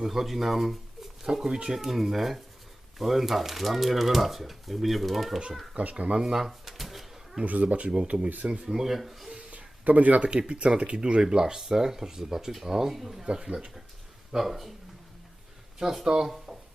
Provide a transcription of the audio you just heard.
Wychodzi nam całkowicie inne. Powiem tak, dla mnie rewelacja. Jakby nie było, proszę. Kaszka manna. Muszę zobaczyć, bo to mój syn filmuje. To będzie na takiej pizzy, na takiej dużej blaszce. Proszę zobaczyć. O, za chwileczkę. Dobra. Ciasto.